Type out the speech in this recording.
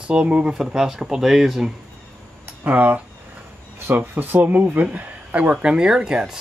Slow movement for the past couple days, and so for slow movement, I work on the Ariticat.